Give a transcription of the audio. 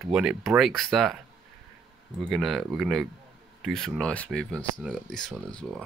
When it breaks that, we're gonna do some nice movements. And I got this one as well.